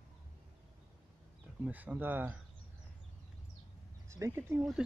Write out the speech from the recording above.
Tá começando a... Se bem que tem outros.